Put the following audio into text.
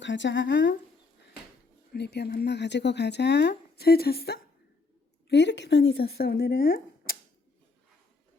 가자. 올리비아 맘마 가지고 가자. 잘 잤어? 왜 이렇게 많이 잤어 오늘은?